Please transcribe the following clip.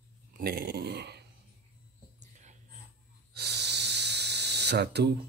Nih. Satu.